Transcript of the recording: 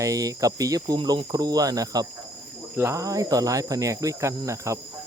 กับปิยภูมิลงครัวนะครับ หลายต่อหลายแผนกด้วยกันนะครับ